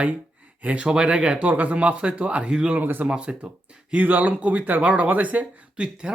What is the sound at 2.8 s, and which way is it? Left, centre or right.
Speech, right.